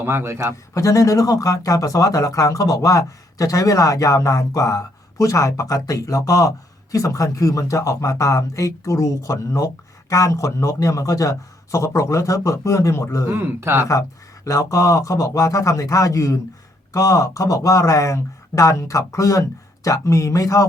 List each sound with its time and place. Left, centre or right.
0.0 s speech: right
0.7 s speech: left
13.3 s speech: right
14.4 s speech: left